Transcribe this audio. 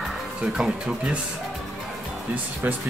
So it comes with two pieces. This first piece.